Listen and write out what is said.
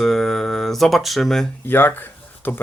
Zobaczymy, jak to